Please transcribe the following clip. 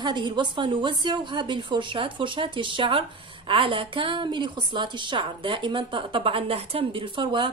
هذه الوصفة نوزعها بالفرشاة، فرشاة الشعر، على كامل خصلات الشعر. دائما طبعا نهتم بالفروة.